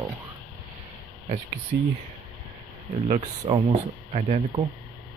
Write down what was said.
As you can see, it looks almost identical.